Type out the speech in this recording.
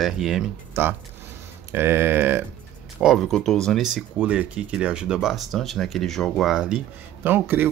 VRM, tá? Óbvio que eu tô usando esse cooler aqui, que ele ajuda bastante, né? Que ele joga o ar ali. Então eu creio